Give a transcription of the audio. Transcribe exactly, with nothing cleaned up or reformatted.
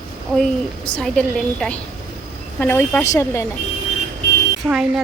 ওই সাইডের লেনটায়, মানে ওই পাশের লেনে। ফাইনাল।